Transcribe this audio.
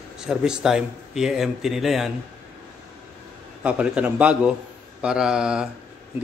Service time, i-empty nila yan. Papalitan ng bago para hindi.